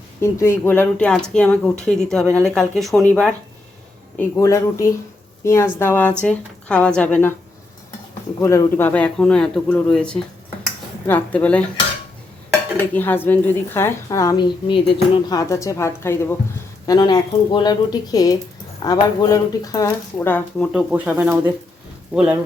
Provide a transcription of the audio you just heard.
কিন্তু এই গোলা রুটি আজকেই আমাকে উঠিয়ে দিতে হবে, নাহলে কালকে শনিবার এই গোলা রুটি পেঁয়াজ দেওয়া আছে, খাওয়া যাবে না। গোলা রুটি বাবা এখনও এতগুলো রয়েছে। রাত্রেবেলায় দেখি হাজব্যান্ড যদি খায়, আর আমি মেয়েদের জন্য ভাত আছে, ভাত খাইয়ে দেবো। কেননা এখন গোলা রুটি খেয়ে আবার গোলা রুটি খাওয়া ওরা মোটেও পোষাবে না ওদের গোলা রুটি।